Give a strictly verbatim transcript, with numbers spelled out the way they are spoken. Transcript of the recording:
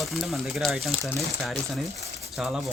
మన దగ్గర ఐటమ్స్ అనేది, శారీస్ అనేది చాలా బాగుంటాయి.